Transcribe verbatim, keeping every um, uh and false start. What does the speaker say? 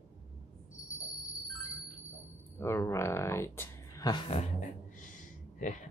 Alright.